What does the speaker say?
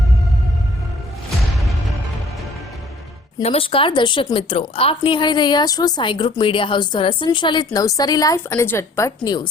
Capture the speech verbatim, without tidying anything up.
નમસ્કાર દર્શક મિત્રો, આપ નિહાળી રહ્યા છો સાઈ group media house દ્વારા સંચાલિત નવસારી લાઈવ અને ઝટપટ ન્યૂઝ.